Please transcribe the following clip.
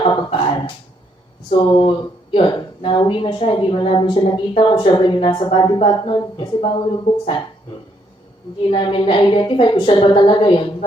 Nakapagpaalam. So, yun, nauwi na siya, hindi man namin siya nakita kung siya ba yung nasa body bag nun kasi bawal yung buksan. Hindi namin na-identify kung siya ba talaga yun.